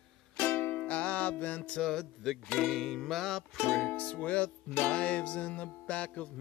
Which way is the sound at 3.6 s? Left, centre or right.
Centre.